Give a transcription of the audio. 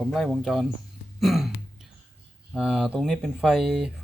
ผมไล่วงจร ตรงนี้เป็นไฟ